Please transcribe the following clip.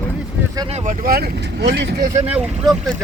Police સ્ટેશને, Wadhwan police સ્ટેશને ઉપરોક્ત.